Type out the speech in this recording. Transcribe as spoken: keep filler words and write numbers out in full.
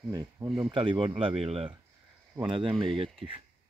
Né, mondom, teli van levéllel. Van ezen még egy kis.